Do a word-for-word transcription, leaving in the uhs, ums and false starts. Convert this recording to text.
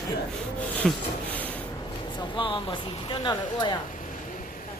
Sống qua bỏ xì cho nó là ôi à.